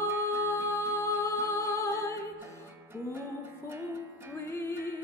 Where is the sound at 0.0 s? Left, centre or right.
Right.